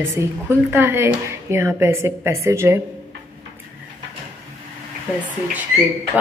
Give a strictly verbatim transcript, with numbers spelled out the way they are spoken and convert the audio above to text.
ऐसे ही खुलता है। यहाँ पे ऐसे पैसेज है। पैसेज के।